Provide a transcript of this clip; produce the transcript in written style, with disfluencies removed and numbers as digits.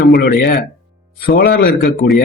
நம்மளுடைய சோலார்ல இருக்கக்கூடிய